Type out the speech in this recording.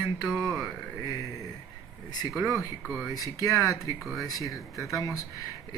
Psicológico y psiquiátrico, es decir, tratamos.